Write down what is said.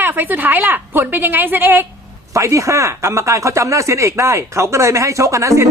ไฟต์สุดท้ายล่ะ ผลเป็นยังไงเซียนเอก ไฟต์ที่ 5 กรรมการเขาจำหน้าเซียนเอกได้ เขาก็เลยไม่ให้ชกกันนะเซียน